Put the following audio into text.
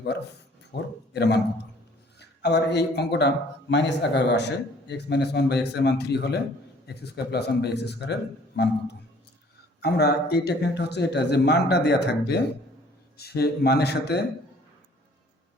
পাওয়ার 4 এর মান কত? আবার এই অঙ্কটা মাইনাস আকারেও আসে, x minus one by এক্সের মান 3 হলে x square plus one by x স্কোয়ারের মান কত? আমরা এই টেকনিকটা হচ্ছে এটা যে মানটা দেয়া থাকবে, সে মানের সাথে।